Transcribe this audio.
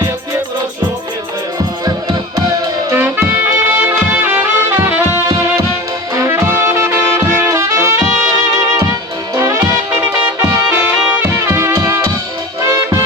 Горілки прошу, підливай.